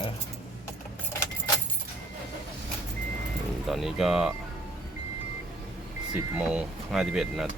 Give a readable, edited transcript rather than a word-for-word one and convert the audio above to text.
ตอนนี้ก็ 10:51 นา